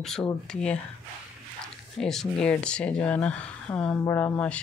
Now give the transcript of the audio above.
खूबसूरती है इस गेट से जो है ना, बड़ा।